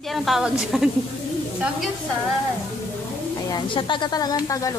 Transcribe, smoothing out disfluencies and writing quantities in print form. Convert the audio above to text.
Anong tawag dyan? Samgyupsal. Ayan, siya taga talagang taga.